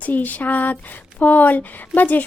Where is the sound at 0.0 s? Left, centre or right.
Left.